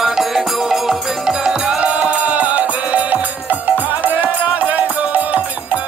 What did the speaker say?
Radhe Govinda Radhe, Radhe Radhe Govinda.